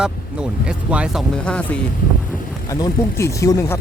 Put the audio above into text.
นู่น SY 215C อันนู้นปุ้งกี่คิวหนึ่งครับ